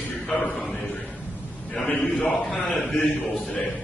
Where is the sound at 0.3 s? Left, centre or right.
Centre.